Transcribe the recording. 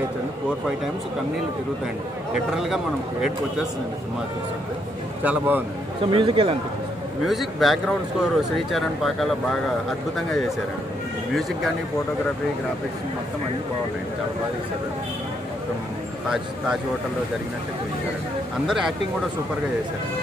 4-5 times కన్నీళ్ళు తిరుగుతాయండి. లిటరల్గా మనం ఏడుపు వచ్చేస్తుందండి సినిమా చూస్తుంటే. చాలా బాగుంది. సో మ్యూజిక్ ఎలా అనిపించింది? Music background score Sricharan Pakala బాగా అద్భుతంగా చేశారండి. మ్యూజిక్ కానీ ఫోటోగ్రఫీ, గ్రాఫిక్స్ మొత్తం అన్నీ బాగున్నాయండి. చాలా బాగా చేశారు. మొత్తం తాజ్ హోటల్లో జరిగినట్టు చూపించారు. అందరూ యాక్టింగ్ కూడా సూపర్గా చేశారు.